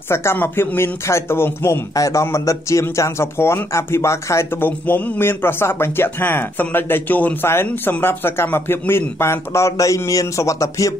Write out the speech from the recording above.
សកម្មភាពមីនខេត្តត្បូងឃ្មុំ។ ឯកឧត្តមបណ្ឌិតជាមច័ន្ទសុភ័ណ្ឌ អភិបាលខេត្តត្បូងឃ្មុំ មានប្រសាសន៍បញ្ជាក់ថា សម្ដេចតេជោហ៊ុនសែនសម្រាប់សកម្មភាពមីនបានផ្ដល់ដីមានសុវត្ថិភាព។